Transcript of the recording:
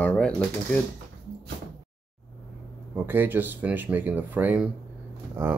All right, looking good. Okay, just finished making the frame.